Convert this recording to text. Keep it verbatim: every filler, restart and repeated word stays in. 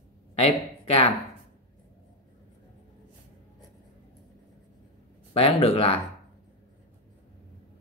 Ép cam bán được là.